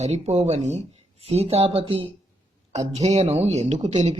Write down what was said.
సరిపోవని సీతాపతి అధ్యయనం ఎందుకు తెలిపింది?